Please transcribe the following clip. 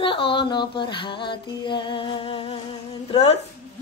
Ono perhatian. Terus?